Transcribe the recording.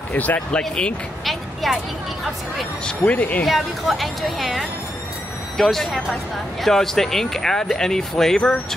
Is that like ink? And yeah, ink of squid. Squid ink. Yeah, we call angel hair. Angel hair pasta. Yeah. Does the ink add any flavor?